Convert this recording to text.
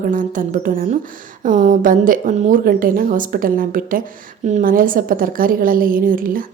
ಅಂತ ಅಂದ್ಬಿಟ್ಟು ನಾನು ಬಂದೆ. ಒಂದು 3 ಗಂಟೆನ ಹಾಸ್ಪಿಟಲ್ನ ಬಿಟ್ಟೆ. ಮನೇಲಿ ಸ್ವಲ್ಪ ತರಕಾರಿಗಳೆಲ್ಲ ಏನೂ ಇರಲಿಲ್ಲ.